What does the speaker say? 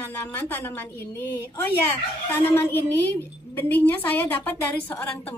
Tanaman-tanaman ini. Oh ya, tanaman ini benihnya saya dapat dari seorang teman.